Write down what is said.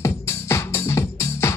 (no speech)